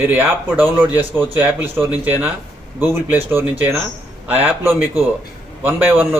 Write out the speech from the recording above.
మీరు app download చేసుకోవచ్చు, Apple store నుంచి అయినా Google play store నుంచి అయినా. ఆ యాప్లో మీకు 1 by 1.